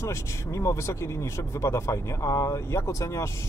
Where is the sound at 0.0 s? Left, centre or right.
Left.